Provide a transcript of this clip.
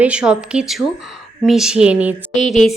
সব কিছু মিশিয়ে নিচ্ছি। এই।